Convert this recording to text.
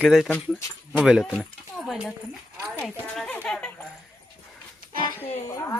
ಇದಾಯ್ತಂತ mobile ಹತ್ತನೆ. Mobile. ಆಯ್ತು.